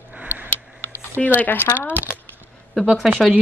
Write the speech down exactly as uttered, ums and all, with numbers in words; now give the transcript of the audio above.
See, like I have the books I showed you.